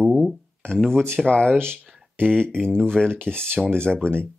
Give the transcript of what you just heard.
Un nouveau tirage et une nouvelle question des abonnés.